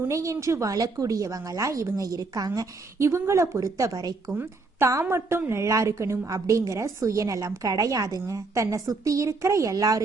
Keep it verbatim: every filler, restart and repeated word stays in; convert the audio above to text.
துணை என்று வாழக்கூடியவங்களா இவங்க இருக்காங்க. இவங்களை பொறுத்த வரைக்கும் தான் மட்டும் நல்லா இருக்கணும் அப்படிங்கிற சுயநலம் கிடையாதுங்க. தன்னை சுத்தி இருக்கிற எல்லாருக்கும்.